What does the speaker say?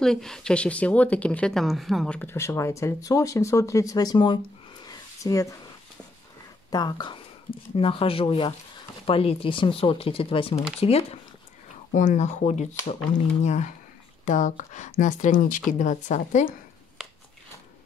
Чаще всего таким цветом, ну, может быть, вышивается лицо, 738 цвет. Так, нахожу я в палитре 738 цвет. Он находится у меня так на страничке 20.